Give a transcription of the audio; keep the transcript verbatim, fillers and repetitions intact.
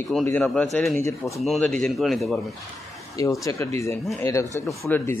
কোনো ডিজাইন আপনারা চাইলে নিজের পছন্দ অনুযায়ী ডিজাইন করে নিতে পারবেন। এ হচ্ছে একটা ডিজাইন, হ্যাঁ, এটা হচ্ছে একটা ফুলের ডিজাইন।